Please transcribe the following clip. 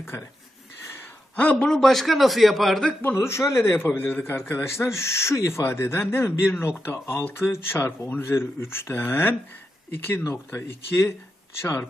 Kare. Ha, bunu başka nasıl yapardık? Bunu şöyle de yapabilirdik arkadaşlar. Şu ifadeden, değil mi? 1.6 çarpı 10 üzeri 3'ten 2.2 çarpı